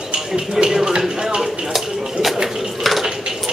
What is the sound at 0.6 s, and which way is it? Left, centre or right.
Speech, right.